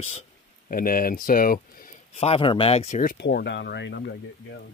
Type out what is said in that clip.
And then, so 500 mags here. It's pouring down rain. I'm going to get going.